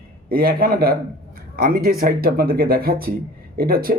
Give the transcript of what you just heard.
এই এক আনাটার আমি যে সাইডটা আপনাদেরকে দেখাচ্ছি এটা হচ্ছে।